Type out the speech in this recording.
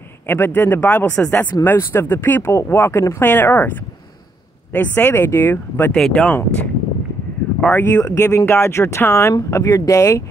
But then the Bible says that's most of the people walking the planet Earth. They say they do, but they don't. Are you giving God your time of your day?